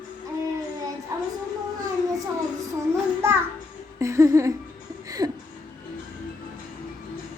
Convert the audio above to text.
Evet ama sonra onun annesi oldu sonunda.